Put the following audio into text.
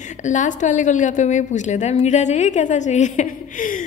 Last वाले गोलगप्पे में ही पूछ लेता है मीठा चाहिए कैसा चाहिए।